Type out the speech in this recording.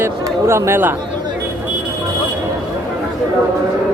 পুরা মেলা।